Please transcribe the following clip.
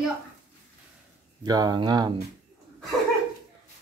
Jangan.